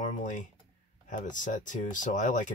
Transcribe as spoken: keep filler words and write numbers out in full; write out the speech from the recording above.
Normally have it set to, so I like it.